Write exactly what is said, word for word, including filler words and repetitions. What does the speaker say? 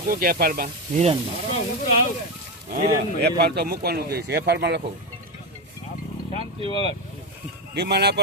શું કે એફઆરમાં? હિરણમાં. એફઆર તો મૂકવાનું છે, એફઆરમાં લખો. ડિમાન્ડ આપો.